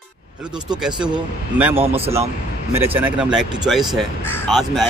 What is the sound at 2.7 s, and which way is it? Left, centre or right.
Speech, centre.